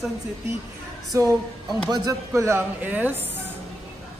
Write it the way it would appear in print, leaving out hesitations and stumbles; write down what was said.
City. So, ang budget ko lang is